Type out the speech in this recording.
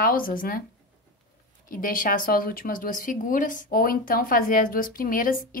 Pausas, né? E deixar só as últimas duas figuras, ou então fazer as duas primeiras e